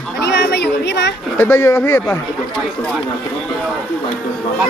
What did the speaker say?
มานี่มา มาอยู่กับพี่มา ไปอยู่กับพี่ไป